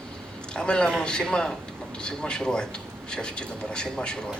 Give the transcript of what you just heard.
ಆಮೇಲೆ ನಾನು ನಮ್ಮದು ಸಿನಿಮಾ ಶುರುವಾಯಿತು, ಶೆಫ್ ಚಿದಂಬರ ಸಿನಿಮಾ ಶುರುವಾಯಿತು.